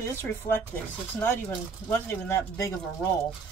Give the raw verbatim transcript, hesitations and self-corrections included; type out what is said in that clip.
This Reflectix, it's not even, wasn't even that big of a roll.